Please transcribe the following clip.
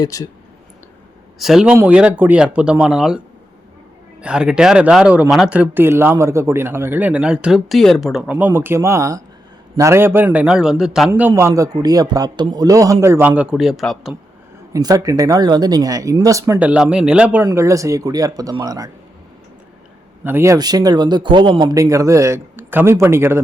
பேச்சு. செல்வம் உயரக்கூடிய அற்புதமான நாள். யார்கிட்டயார் ஏதாவது ஒரு மன திருப்தி இல்லாமல் இருக்கக்கூடிய நிலைமைகள் இன்றைய நாள் திருப்தி ஏற்படும். ரொம்ப முக்கியமாக நிறைய பேர் இன்றைய நாள் வந்து தங்கம் வாங்கக்கூடிய பிராப்தம், உலோகங்கள் வாங்கக்கூடிய பிராப்தம். இன்ஃபேக்ட் இன்றைய நாள் வந்து நீங்கள் இன்வெஸ்ட்மெண்ட் எல்லாமே நிலப்புலன்களில் செய்யக்கூடிய அற்புதமான நாள். நிறைய விஷயங்கள் வந்து கோபம் அப்படிங்கிறது கம்மி பண்ணிக்கிறது.